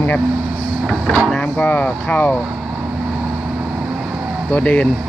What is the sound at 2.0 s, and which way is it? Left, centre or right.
Speech, left.